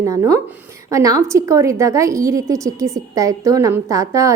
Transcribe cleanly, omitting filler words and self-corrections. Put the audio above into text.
ನಾವು ಚಿಕ್ಕವರಿದ್ದಾಗ ಈ ರೀತಿ ಚಿಕ್ಕಿ ಸಿಗ್ತಾಯಿತ್ತು. ನಮ್ಮ ತಾತ.